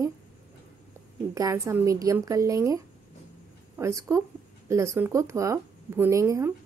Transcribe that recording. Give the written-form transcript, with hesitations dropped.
Gas हम medium कर लेंगे और इसको लहसुन को थोड़ा भूनेंगे हम।